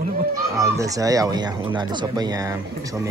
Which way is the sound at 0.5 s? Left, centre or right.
Centre.